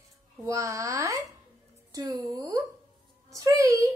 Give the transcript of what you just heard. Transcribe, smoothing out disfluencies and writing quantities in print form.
1, 2, 3.